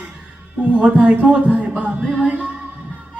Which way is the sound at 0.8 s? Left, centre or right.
Right.